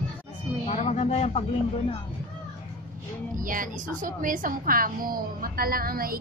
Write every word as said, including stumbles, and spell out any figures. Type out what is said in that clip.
Mas mo yan. Para maganda yung paglinggo na. Yan, isusuot mo yan sa mukha mo. Mata lang ang.